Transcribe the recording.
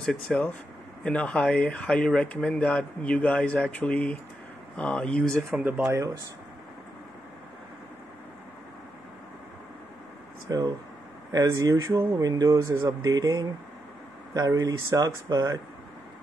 Itself, and I highly recommend that you guys actually use it from the BIOS. So as usual, Windows is updating. That really sucks, but